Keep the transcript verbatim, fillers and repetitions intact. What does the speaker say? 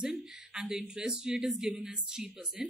and the interest rate is given as three percent.